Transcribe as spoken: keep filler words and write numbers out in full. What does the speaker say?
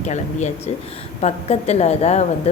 கிளம்பியாச்சு. பக்கத்தில் தான் வந்து.